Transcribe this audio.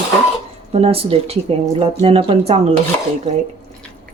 पण असू दे, ठीक आहे. उलातण्यानं पण चांगलं होतंय काय.